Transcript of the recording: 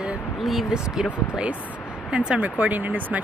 Leave this beautiful place. Hence I'm recording it as much.